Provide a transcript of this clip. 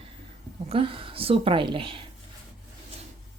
നമുക്ക് സൂപ്പറായില്ലേ?